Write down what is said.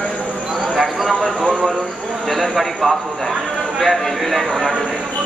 Platform number 2 वरून जलद गाडी पास होत आहे. कृपया रेल्वे लाईन ओलांडू नये.